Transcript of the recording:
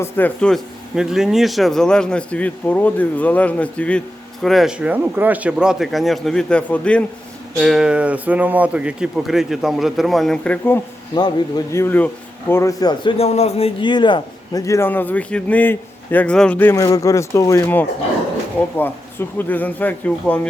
Росте, хтось медленніше, в залежності від породи, в залежності від схрещування. Ну, краще брати, звісно, від F1 свиноматок, які покриті там вже термальним хряком, на відгодівлю поросят. Сьогодні у нас неділя, неділя у нас вихідний. Як завжди, ми використовуємо, опа, суху дезінфекцію, упав.